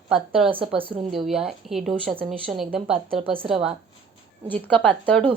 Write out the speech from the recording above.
पातळ असं पसरून देऊया. हे डोशाचं मिश्रण एकदम पातळ पसरवा. जितका पातळ.